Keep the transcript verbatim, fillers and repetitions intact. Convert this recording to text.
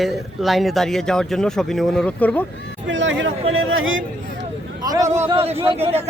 লাইনে দাঁড়িয়ে যাওয়ার জন্য সবিনয় অনুরোধ করব। বিসমিল্লাহির রহমানির রহিম। আবারও আপনাদের সঙ্গে দেখা।